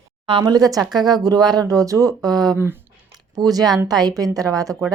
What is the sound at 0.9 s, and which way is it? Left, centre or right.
Speech, right.